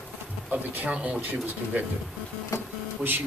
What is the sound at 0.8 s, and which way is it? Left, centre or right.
Speech, right.